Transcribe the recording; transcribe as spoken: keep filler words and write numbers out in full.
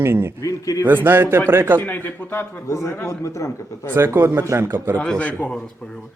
Він керівник Ви знаєте приказ- «Батьківщина» і депутат Верховної Ви за якого Ради. Дмитренка питаєте? За якого Дмитренка, А ви за перепрошую? якого розповіли?